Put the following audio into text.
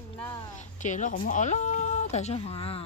Chị nó cũng ở lo tại sao hả?